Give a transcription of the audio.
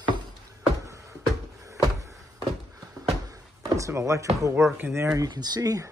Done some electrical work in there, you can see.